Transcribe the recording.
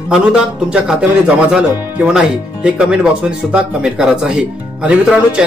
अनुदान तुमच्या खात्यामध्ये जमा झालं किंवा नाही हे कमेंट बॉक्समध्ये सुद्धा कमेंट करायचं आहे. आणि मित्रांनो,